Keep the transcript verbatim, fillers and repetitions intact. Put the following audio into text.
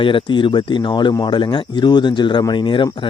ஆயிரத்தி இருபத்தி நாலு மாடலுங்க. இருபத்தஞ்சில்ரை மணி நேரம்.